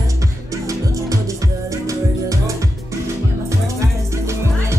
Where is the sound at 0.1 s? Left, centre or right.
Right.